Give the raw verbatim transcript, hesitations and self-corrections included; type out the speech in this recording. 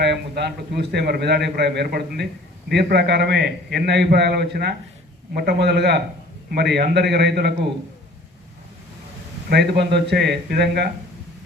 దాంట్లో చూస్తే మరి మెజారిటీ అభిప్రాయం ఏర్పడుతుంది. దీని ప్రకారమే ఎన్ని అభిప్రాయాలు వచ్చినా మొట్టమొదలుగా మరి అందరికి రైతులకు రైతు బంధు వచ్చే విధంగా.